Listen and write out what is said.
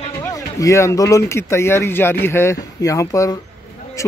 ये आंदोलन की तैयारी जारी है। यहाँ पर।